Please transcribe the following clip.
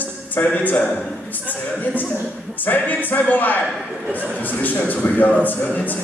Celnice. Celnice? Celnice, vole! Já jsem to slyšel, co bych dělal na celnici?